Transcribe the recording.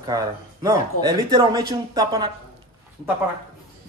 Cara. Não, é literalmente um tapa na... Um tapa na...